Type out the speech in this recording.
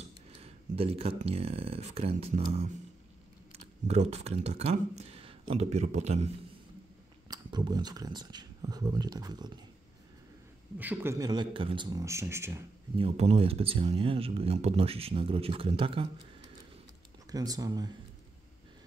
Delikatnie wkręt na grot wkrętaka, a dopiero potem próbując wkręcać. A chyba będzie tak wygodniej. Śrubka jest w miarę lekka, więc ona na szczęście nie oponuje specjalnie, żeby ją podnosić na grocie wkrętaka. Wkręcamy.